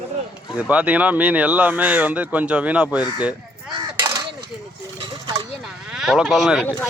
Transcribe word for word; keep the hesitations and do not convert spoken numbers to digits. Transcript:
இது பார்த்தீங்கன்னா மீன் எல்லாமே வந்து கொஞ்சம் வீணாக போயிருக்கு. கொல கொலன்னு இருக்குது.